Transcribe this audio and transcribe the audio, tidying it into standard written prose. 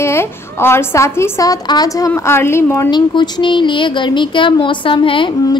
और साथ ही साथ आज हम अर्ली मॉर्निंग कुछ नहीं लिए, गर्मी का मौसम है।